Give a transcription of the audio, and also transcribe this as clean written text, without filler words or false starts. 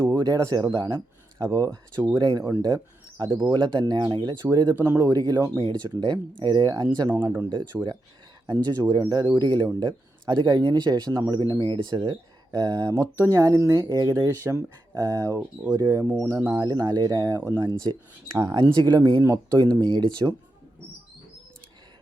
ചൂരയുടെ ചെറുതാണ്. അപ്പോൾ ചൂര ഉണ്ട്. അതുപോലെ തന്നെയാണെങ്കിൽ ചൂര ഇതിപ്പോൾ നമ്മൾ 1 കിലോ മേടിച്ചിട്ടുണ്ട്. ഒരു 5 എണ്ണം കണ്ടുണ്ട് ചൂര, 5 ചൂരയുണ്ട്. അത് 1 കിലോ ഉണ്ട്. അത് കഴിഞ്ഞതിന് ശേഷം നമ്മൾ പിന്നെ മേടിച്ചത് മൊത്തം ഞാനിന്ന് ഏകദേശം ഒരു 3 4 4 1 5 5 കിലോ മീൻ മൊത്തം ഇന്ന് മേടിച്ചു.